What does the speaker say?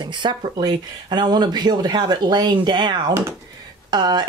Separately, and I want to be able to have it laying down.